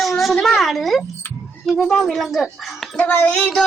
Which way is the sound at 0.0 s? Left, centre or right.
Centre.